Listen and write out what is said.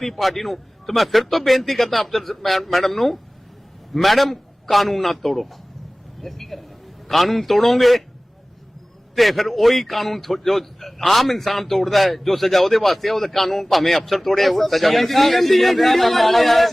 پارٹی نوں۔ تے میں فیر توں بینتی کردا افسر میڈم نوں، میڈم، قانون نہ توڑو۔ قانون توڑو گے تے فیر اوہی قانون جو عام انسان توڑدا ہے، جو سزا اوہدے واسطے ہے، اوہدا قانون بھاویں افسر توڑے، اوہ سزا۔